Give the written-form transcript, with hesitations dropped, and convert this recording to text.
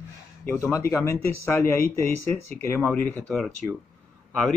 Y automáticamente sale ahí, te dice si queremos abrir el gestor de archivos.